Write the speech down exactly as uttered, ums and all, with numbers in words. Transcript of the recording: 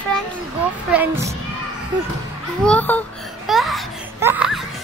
Friends, go friends. Whoa.